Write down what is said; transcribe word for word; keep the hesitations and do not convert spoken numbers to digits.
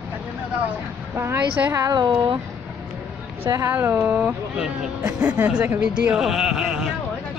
Bang Ai, say hello. Say hello. Say video.